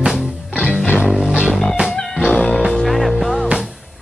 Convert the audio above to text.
Shut up, go.